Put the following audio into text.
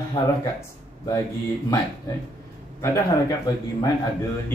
Harakat bagi mad. Kadar harakat bagi mad ada.